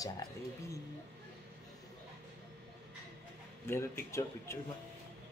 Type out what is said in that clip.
Jollibee. Very picture, picture ba?